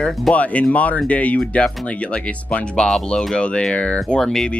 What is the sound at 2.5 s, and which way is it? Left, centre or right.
Speech, centre.